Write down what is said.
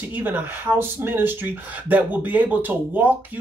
Even a house ministry that will be able to walk you